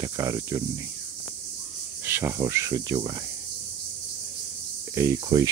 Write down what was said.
থাকার জন্যে সাহস যোগায়। এই।